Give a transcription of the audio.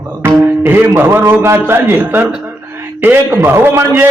हे भवरोगाचा जेतर. एक भव म्हणजे.